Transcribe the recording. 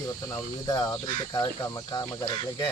ಇವತ್ತು ನಾವು ವಿವಿಧ ಅಭಿವೃದ್ಧಿ ಕಾಮಗಾರಿಗಳಿಗೆ.